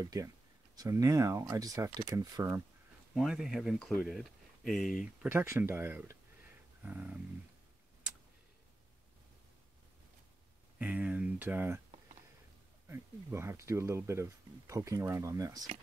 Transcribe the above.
Plugged in. So now I just have to confirm why they have included a protection diode. And we'll have to do a little bit of poking around on this.